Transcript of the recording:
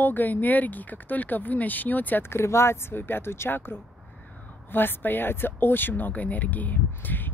Много энергии, как только вы начнете открывать свою пятую чакру, у вас появится очень много энергии.